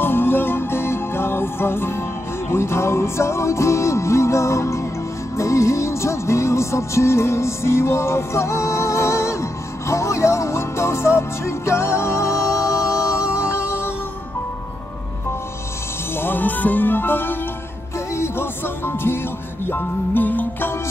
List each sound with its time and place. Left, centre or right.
0.0 s music: left
16.2 s speech: left
18.1 s music: left